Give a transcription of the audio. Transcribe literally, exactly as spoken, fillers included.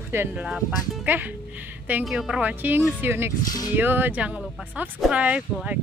Dan delapan. Oke, thank you for watching. See you next video. Jangan lupa subscribe, like.